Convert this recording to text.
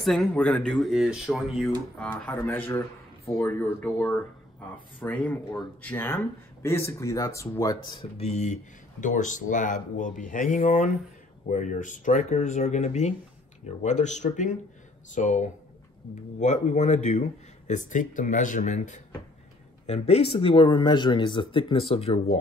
Next thing we're gonna do is showing you how to measure for your door frame or jamb. Basically, that's what the door slab will be hanging on, where your strikers are gonna be, your weatherstripping. So what we wanna do is take the measurement, and basically what we're measuring is the thickness of your wall.